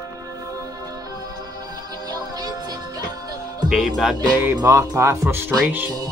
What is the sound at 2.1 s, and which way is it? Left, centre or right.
Music, right.